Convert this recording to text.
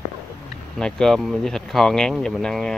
Nay cơm với thịt kho ngán giờ mình ăn.